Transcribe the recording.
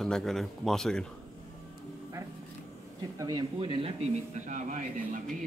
Näköinen masiina. Karsittavien puiden läpimitta saa vaihdella.